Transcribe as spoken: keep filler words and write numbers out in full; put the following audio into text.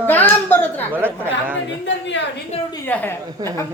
ગામ બળતરા. બળતરા ગામ. નીંદર નહીં આવે, નીંદર ઉડી જાય.